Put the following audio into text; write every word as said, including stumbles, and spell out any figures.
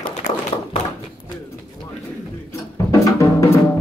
One, two, one, two, three, four.